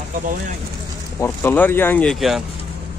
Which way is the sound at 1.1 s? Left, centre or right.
Centre.